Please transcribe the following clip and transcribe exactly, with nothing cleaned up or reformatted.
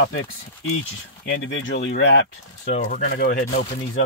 Topics, each individually wrapped. So we're gonna go ahead and open these up.